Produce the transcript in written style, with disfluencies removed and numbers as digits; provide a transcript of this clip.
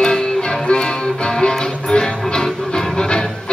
(no speech)